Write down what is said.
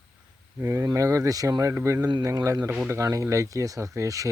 മനോഹര ദൃശ്യങ്ങളായിട്ട് വീണ്ടും നിങ്ങളെ നിറക്കൂട്ട് കാണെങ്കിൽ ലൈക്ക് ചെയ്യുക, സബ്സ്ക്രൈബ് ചെയ്യുക.